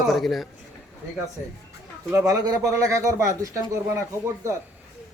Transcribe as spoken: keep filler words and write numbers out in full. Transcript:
করে কিনা। ঠিক আছে, তোমরা ভালো করে পড়ালেখা করবা, দুষ্টাম করবা না, খবরদার।